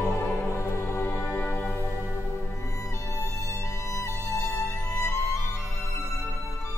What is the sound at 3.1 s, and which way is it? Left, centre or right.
Music, left.